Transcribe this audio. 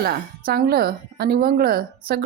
चांगलं आणि वंगळं सगळं.